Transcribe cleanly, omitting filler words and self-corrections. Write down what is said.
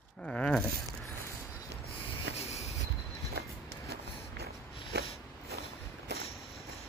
All right.